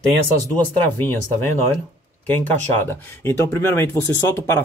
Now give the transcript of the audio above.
Tem essas duas travinhas, tá vendo? Olha, que é encaixada. Então, primeiramente, você solta o